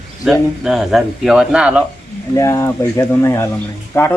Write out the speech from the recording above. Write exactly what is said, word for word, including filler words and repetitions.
દસ દસ હજાર રૂપિયા હોત ના હાલો. એટલે આ પૈસા તો નહીં હાલ હમણાં. કાઠો.